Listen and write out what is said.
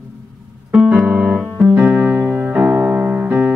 (no speech)